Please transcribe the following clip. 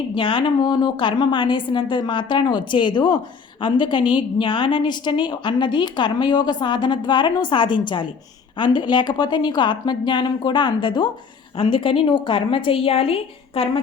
జ్ఞానము నువ్వు కర్మ మానేసినంత మాత్రాన వచ్చేదు. అందుకని జ్ఞాననిష్టని అన్నది కర్మయోగ సాధన ద్వారా నువ్వు సాధించాలి. లేకపోతే నీకు ఆత్మజ్ఞానం కూడా అందదు. అందుకని నువ్వు కర్మ చెయ్యాలి. కర్మ.